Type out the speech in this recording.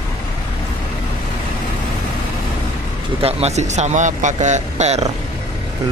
Juga masih sama pakai per.